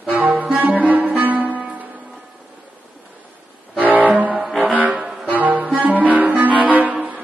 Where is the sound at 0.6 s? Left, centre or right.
Right.